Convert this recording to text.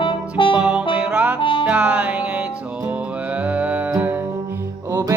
จะบอกไม่รักได้ไงโธ่เอ้ยโอ้.